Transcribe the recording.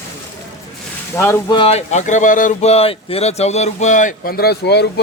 10 रुपये, 11, 12 रुपये, 13, 14 रुपये, 15, 16 रुपये.